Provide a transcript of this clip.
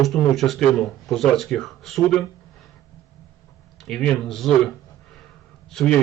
Основну частину козацьких суден, і він з своєю